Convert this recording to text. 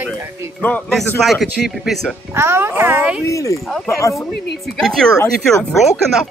This is like a cheap Ibiza. Oh, okay. Oh, really? Okay, well, we need to go. If you're broke enough.